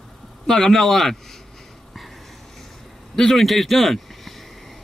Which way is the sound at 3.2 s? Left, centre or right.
Centre.